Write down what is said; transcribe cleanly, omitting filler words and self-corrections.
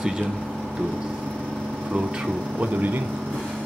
Oxygen to flow through. What the reading?